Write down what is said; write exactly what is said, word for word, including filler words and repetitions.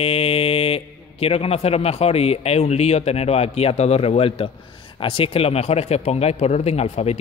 Eh, quiero conoceros mejor y es un lío teneros aquí a todos revueltos. Así es que lo mejor es que os pongáis por orden alfabético.